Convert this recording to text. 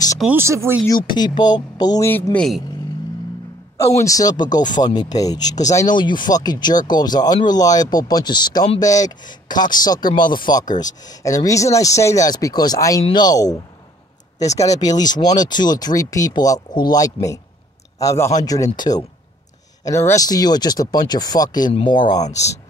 Exclusively you people, believe me, I wouldn't set up a GoFundMe page because I know you fucking jerk-offs are unreliable bunch of scumbag, cocksucker motherfuckers. And the reason I say that is because I know there's got to be at least one or two or three people who like me out of the 102. And the rest of you are just a bunch of fucking morons.